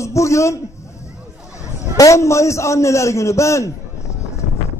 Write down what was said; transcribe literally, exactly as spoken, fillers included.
Bugün on Mayıs Anneler Günü. Ben